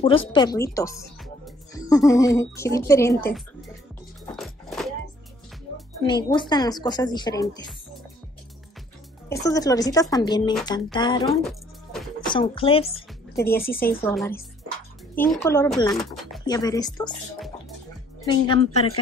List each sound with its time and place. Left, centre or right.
0.0 s speech: centre
4.4 s music: centre
6.3 s speech: centre
9.3 s speech: centre
11.2 s music: centre
12.3 s speech: centre
13.6 s speech: left
14.0 s speech: centre
16.0 s speech: centre
16.4 s speech: centre
18.2 s speech: centre